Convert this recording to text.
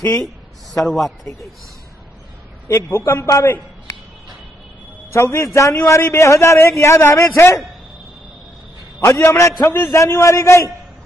થી શરૂઆત થઈ ગઈ છે. એક ભૂકંપ આવે, 26 જાન્યુઆરી 2001 યાદ આવે છે? હજી હમણાં 26 જાન્યુઆરી ગઈ.